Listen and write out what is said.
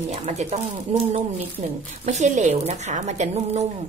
เนี่ยมันจะต้องนุ่มๆนิดหนึ่งไม่ใช่เหลวนะคะ มันจะนุ่มๆ